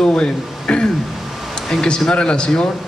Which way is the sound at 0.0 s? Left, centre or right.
Left.